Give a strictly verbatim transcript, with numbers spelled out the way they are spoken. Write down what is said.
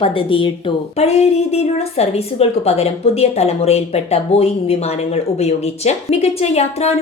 പദ്ധതിയിട്ടു. പഴയ രീതിയിലുള്ള സർവീസുകൾക്കു പകരം പുതിയ തലമുറയിൽപ്പെട്ട ബോയിംഗ് വിമാനങ്ങൾ ഉപയോഗിച്ച് മികച്ച യാത്രാ.